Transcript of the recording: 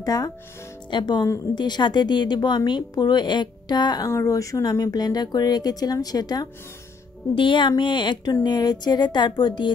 আদা এবং সাথে দিয়ে দিব আমি পুরো একটা রসুন আমি ব্লেন্ডার করে রেখেছিলাম সেটা দিয়ে আমি একটু নেড়ে চেড়ে তারপর দিয়ে।